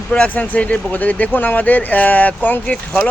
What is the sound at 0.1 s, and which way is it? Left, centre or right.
Speech, centre.